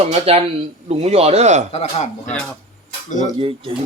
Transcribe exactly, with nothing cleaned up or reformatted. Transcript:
อาจารย์ลุงหมูยอเด้อ ธนาคารบ่ครับ โอ้ย